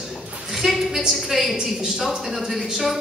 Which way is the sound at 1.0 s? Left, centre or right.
Centre.